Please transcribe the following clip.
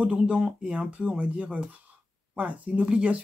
Redondant et un peu, on va dire, voilà, c'est une obligation.